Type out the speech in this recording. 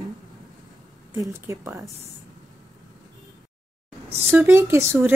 दिल के पास। सुबह के सूरज।